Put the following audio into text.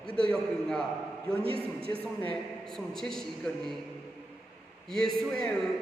Guirdeuv yawhuiq 5 yawnyir 33 nae 37 keuvni, Yeqsur aer-eu,